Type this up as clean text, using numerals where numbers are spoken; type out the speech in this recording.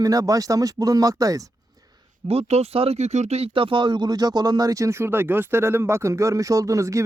Başlamış bulunmaktayız. Bu toz sarı kükürtü ilk defa uygulayacak olanlar için şurada gösterelim. Bakın görmüş olduğunuz gibi.